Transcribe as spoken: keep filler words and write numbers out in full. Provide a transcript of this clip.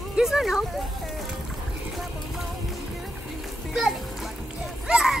This one open. Good.